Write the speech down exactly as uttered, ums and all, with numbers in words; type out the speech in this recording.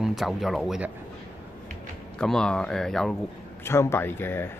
走咗佬嘅啫。咁啊誒有槍斃嘅。